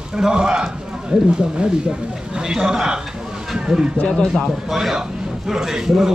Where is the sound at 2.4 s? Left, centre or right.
Centre.